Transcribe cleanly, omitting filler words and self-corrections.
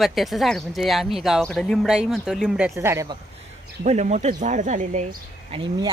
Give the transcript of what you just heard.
पत्त्याचं झाड म्हणजे आम्ही गावाकडं लिमडाई म्हणतो, लिमड्याचं झाड आहे बघा, भलं मोठं झाड झालेलं आहे. आणि मी.